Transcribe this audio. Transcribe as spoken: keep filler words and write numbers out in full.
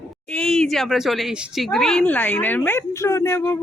এই যে আমরা চলে এসেছি গ্রিন লাইনের মেট্রো নেব।